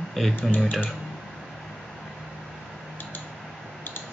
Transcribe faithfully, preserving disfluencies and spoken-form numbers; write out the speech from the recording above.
eight millimeter.